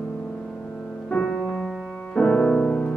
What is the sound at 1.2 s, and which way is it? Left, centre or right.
Music, centre.